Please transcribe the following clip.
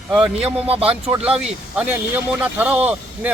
નિયમોમાં બાંધછોડ લાવી અને નિયમોના ઠરાવોને.